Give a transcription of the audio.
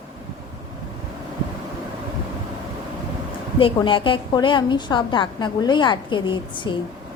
দেখুন, এক এক করে আমি সব ঢাকনাগুলোই আটকে দিচ্ছি।